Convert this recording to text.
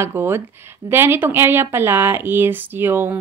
Pagod. Then, itong area pala is yung